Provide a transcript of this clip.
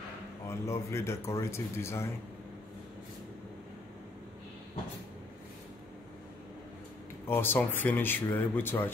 Our lovely decorative design. Awesome finish we are able to achieve.